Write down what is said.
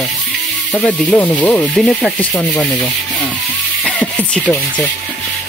तपाईँ ढिलो हुनुभयो, दिनै प्र्याक्टिस गर्नुपर्ने भयो, छिटो हुन्छ।